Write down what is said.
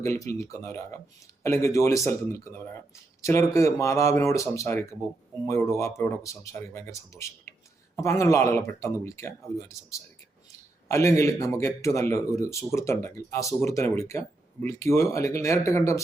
ഗൾഫിൽ നിൽക്കുന്നവരാകാം, അല്ലെങ്കിൽ ജോലി സ്ഥലത്ത് നിൽക്കുന്നവരാകാം. ചിലർക്ക് മാതാവിനോട് സംസാരിക്കുമ്പോൾ ഉമ്മയോടോ വാപ്പയോടോ ഒക്കെ സംസാരിക്കുമ്പോൾ ഭയങ്കര സന്തോഷം കിട്ടും. അപ്പോൾ അങ്ങനെയുള്ള ആളുകളെ പെട്ടെന്ന് വിളിക്കുക, അവരുമായിട്ട് സംസാരിക്കുക. അല്ലെങ്കിൽ നമുക്ക് ഏറ്റവും നല്ല ഒരു സുഹൃത്തുണ്ടെങ്കിൽ ആ സുഹൃത്തിനെ വിളിക്കുകയോ അല്ലെങ്കിൽ നേരിട്ട് കണ്ട്.